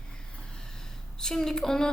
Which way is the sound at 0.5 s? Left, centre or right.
Centre.